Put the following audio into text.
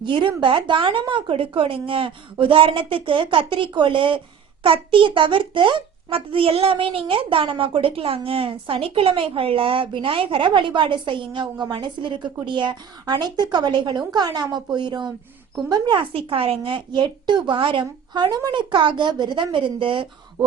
இரும்ப தானமா கொடுக்கணுங்க. உதாரணத்துக்கு கத்திரிக்கோள், கத்தியை தவிர்த்து மற்றது எல்லாமே நீங்க தானமா கொடுக்கலாங்க. சனிக்கிழமைகள்ல விநாயகரை வழிபாடு செய்யுங்க. உங்க மனசுல இருக்கக்கூடிய அனைத்து கவலைகளும் காணாம போயிரும். கும்பம் ராசிக்காரங்க 8 வாரம் ஹனுமனுக்காக விரதம் இருந்து